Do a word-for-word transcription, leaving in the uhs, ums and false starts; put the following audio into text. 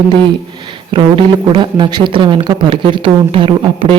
రౌడీలు కూడా నక్షత్ర వెనుక పరిగెడుతూ ఉంటారు. అప్పుడే.